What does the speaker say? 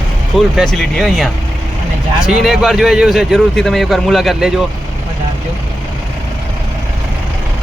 ફૂલ facility હે અહીંયા. અને સીન એકવાર જોઈ જેવું છે, જરૂરથી તમે એકવાર મુલાકાત લેજો. પધારજો.